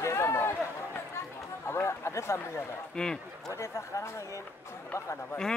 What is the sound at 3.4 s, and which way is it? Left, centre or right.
Speech, left.